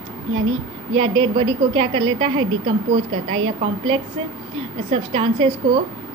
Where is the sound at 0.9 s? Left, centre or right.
Right.